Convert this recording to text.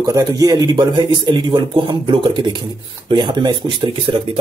कर रहा है। तो ये एलईडी बल्ब है, इस एलईडी बल्ब को हम ग्लो करके देखेंगे। तो यहाँ पे मैं इसको इस तरीके से रख देता।